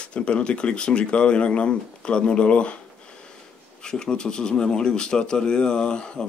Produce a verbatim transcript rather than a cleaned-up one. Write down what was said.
Ten penalty kick jsem říkal, jinak nám Kladno dalo všechno to, co jsme mohli ustát tady a, a.